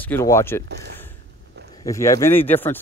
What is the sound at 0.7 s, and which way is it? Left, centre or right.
Speech, right.